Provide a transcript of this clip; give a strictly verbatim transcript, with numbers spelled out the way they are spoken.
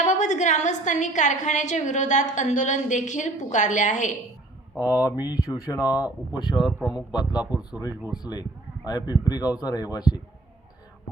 याबाबत ग्रामस्थांनी कारखान्याच्या विरोधात आंदोलन देखील पुकारले आहे. अ, मी शिवसेना उपशहर प्रमुख बदलापूर सुरेश भोसले आहे, पिंपरी गावचा रहिवासी.